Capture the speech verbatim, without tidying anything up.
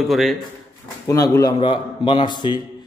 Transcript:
করে কোনাগুলো আমরা বানাচ্ছি।